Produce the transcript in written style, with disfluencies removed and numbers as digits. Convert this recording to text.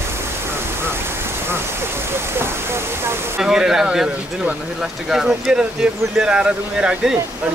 के र त्यो एक मुठी लिएर आएर चाहिँ उनीहरू राख्थ्यो नि।